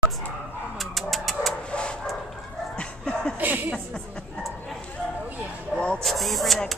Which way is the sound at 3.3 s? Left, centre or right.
Right.